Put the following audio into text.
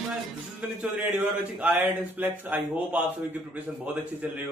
This is Vineet Chaudhary and you are watching IIT Plex. I hope आप सभी की preparation बहुत अच्छी चल रही।